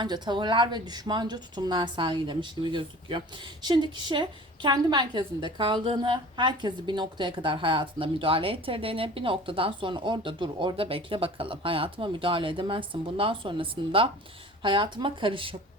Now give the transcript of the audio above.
Tavırlar ve düşmanca tutumlar sergilemiş gibi gözüküyor. Şimdi kişi kendi merkezinde kaldığını, herkesi bir noktaya kadar hayatında müdahale ettirdiğini, bir noktadan sonra orada dur, orada bekle bakalım. Hayatıma müdahale edemezsin. Bundan sonrasında hayatıma karışıp